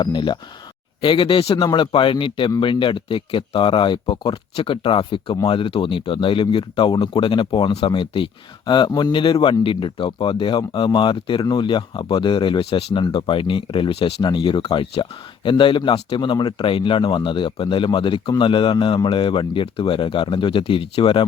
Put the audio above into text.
പറഞ്ഞില്ല. ഏകദേശം നമ്മൾ പഴനി ടെമ്പിളിന്റെ അടുത്തേക്ക് എത്താറായപ്പോൾ കുറച്ചൊക്കെ ട്രാഫിക് മാതിരി തോന്നിയിട്ടു. എന്തായാലും ഈ ഒരു ടൗണിൽ കൂടെ ഇങ്ങനെ പോകുന്ന സമയത്ത് മുന്നിലൊരു വണ്ടി ഉണ്ട് കേട്ടോ. അപ്പോൾ അദ്ദേഹം മാറി തരണമില്ല. അപ്പോൾ അത് റെയിൽവേ സ്റ്റേഷനാണ് കേട്ടോ, പഴനി റെയിൽവേ സ്റ്റേഷനാണ് ഈ ഒരു കാഴ്ച. എന്തായാലും ലാസ്റ്റ് ടൈം നമ്മൾ ട്രെയിനിലാണ് വന്നത്. അപ്പോൾ എന്തായാലും അതിലേക്കും നല്ലതാണ് നമ്മൾ വണ്ടി എടുത്ത് വരാൻ. കാരണം എന്താ വെച്ചാൽ തിരിച്ച് വരാൻ.